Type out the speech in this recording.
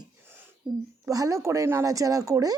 ভালো করে নাড়াচাড়া করে।